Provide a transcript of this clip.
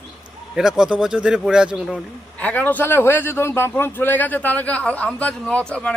এটা কত বছর ধরে পড়ে আছে মোটামুটি? 11 সালে হয়েছে, ধরুন বামফ্রন্ট চলে গেছে, তার আগে আন্দাজ 9 মানে।